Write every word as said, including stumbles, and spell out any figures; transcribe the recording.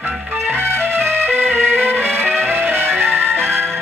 (no speech)